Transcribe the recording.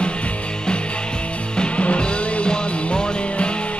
Early one morning.